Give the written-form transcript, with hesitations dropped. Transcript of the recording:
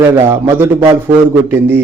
మొదటి బాల్ 4 కొట్టింది.